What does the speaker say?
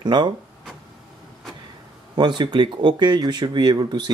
Now. Once you click OK, you should be able to see.